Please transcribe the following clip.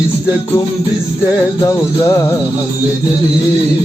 Bizde kum bizde dalga hallederiz.